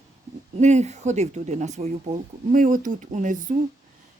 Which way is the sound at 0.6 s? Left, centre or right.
Right.